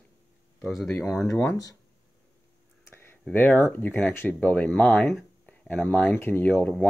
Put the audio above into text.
Those are the orange ones. There, you can actually build a mine, and a mine can yield